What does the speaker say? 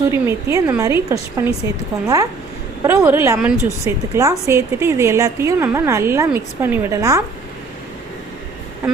கசூரி மேத்தியை இந்த மாதிரி க்ரஷ் பண்ணி சேர்த்துக்கோங்க. அப்புறம் ஒரு லெமன் ஜூஸ் சேர்த்துக்கலாம். சேர்த்துட்டு இது எல்லாத்தையும் நம்ம நல்லா மிக்ஸ் பண்ணி விடலாம். நம்ம.